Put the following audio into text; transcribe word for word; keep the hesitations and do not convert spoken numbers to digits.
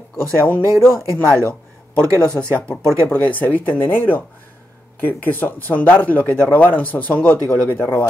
O sea, un negro es malo. ¿Por qué lo asociás? ¿Por, por qué? ¿Porque se visten de negro? ¿Que, que son, son dark lo que te robaron? Son, son góticos lo que te robaron.